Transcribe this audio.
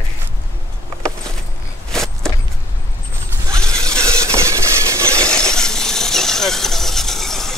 Okay.